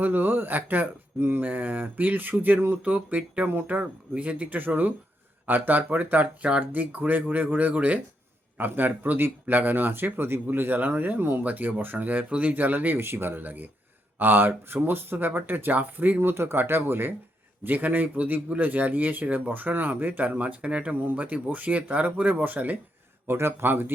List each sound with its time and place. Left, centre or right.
0.0 s a man's voice: right
2.8 s a man's voice: right
8.5 s a man's voice: right
13.0 s a man's voice: right
16.3 s a man's voice: right
23.2 s a man's voice: right